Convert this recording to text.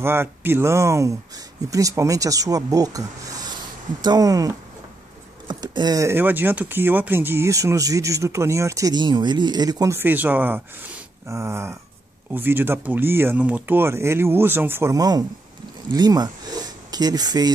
Pilão e principalmente a sua boca. Então, eu adianto que eu aprendi isso nos vídeos do Toninho Arteirinho. Ele quando fez o vídeo da polia no motor, ele usa um formão lima que ele fez.